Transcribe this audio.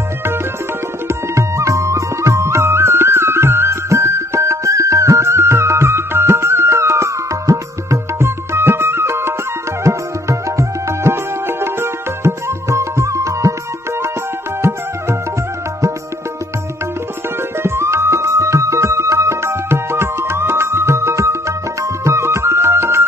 (no speech)